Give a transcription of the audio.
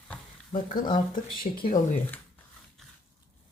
Bakın artık şekil alıyor.